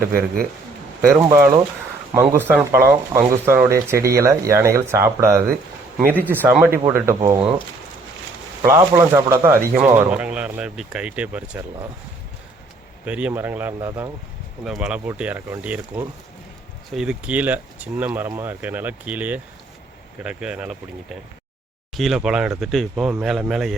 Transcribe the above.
போயிருக்கு. பெரும்பாலும் மங்குஸ்தான் பழம், மங்குஸ்தானுடைய செடிகளை யானைகள் சாப்பிடாது, மிதித்து சமட்டி போட்டுட்டு போகும். பலாப்பழம் சாப்பிடாதான் அதிகமாக வரும். மரங்களாக இருந்தால் இப்படி கைட்டே பறிச்சிடலாம். பெரிய மரங்களாக இருந்தால் தான் இந்த வலை போட்டு இறக்க வேண்டி இருக்கும். ஸோ இது கீழே சின்ன மரமாக இருக்கிறதுனால கீழேயே கிடக்கு, அதனால் பிடுங்கிட்டேன். கீழே பழம் எடுத்துகிட்டு இப்போ மேலே மேலே.